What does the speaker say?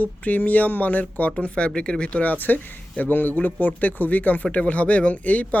Premium মানের cotton ফ্যাব্রিকের ভিতরে আছে এবং এগুলো পরতে খুবই কমফোর্টেবল হবে। এবং এই